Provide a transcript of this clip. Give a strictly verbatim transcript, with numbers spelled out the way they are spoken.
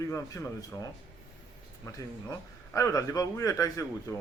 သုံး တစ်ဖြစ်မယ်လို့ကျွန်တော်မထင်ဘူးနော်အဲ့တော့ဒါလီဗာပူးရဲ့တိုက်စစ်ကိုကျွန်တော်